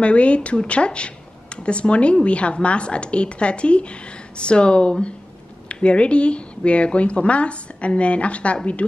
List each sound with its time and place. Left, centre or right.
0.0 s a woman's voice: left